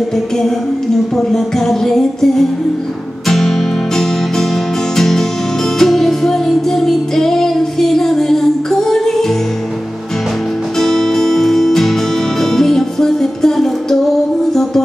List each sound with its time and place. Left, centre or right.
1.1 s music: centre
10.8 s music: centre